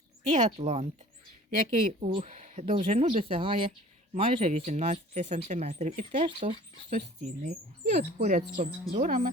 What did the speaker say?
І атлант, який у довжину досягає майже 18 см. І теж товстостінний. І от поряд з помідорами.